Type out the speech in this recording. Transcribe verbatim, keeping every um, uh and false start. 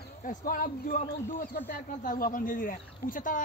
Squad अब जो अब दो स्क्वाड तैयार करता है वो अपन धीरे धीरे पूछता।